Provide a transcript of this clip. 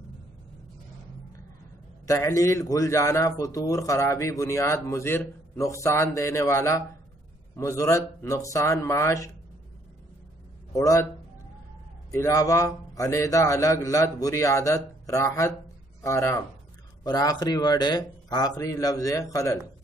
तहलील घुल जाना, फुतूर खराबी, बुनियाद, मुज़िर नुकसान देने वाला, मुज़रत नुकसान, माश उड़द, अलावा, अलहदा अलग, लत बुरी आदत, राहत आराम। और आखिरी वर्ड है, आखिरी लफ्ज़ है खलल।